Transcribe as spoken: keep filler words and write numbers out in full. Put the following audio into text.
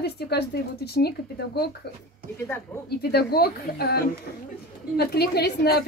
Радостью каждый вот ученик и педагог, И педагог. И педагог э, откликнулись на.